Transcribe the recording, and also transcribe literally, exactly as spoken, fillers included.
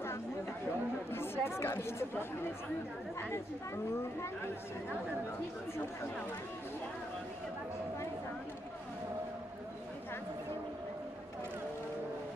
Das ist gar nicht.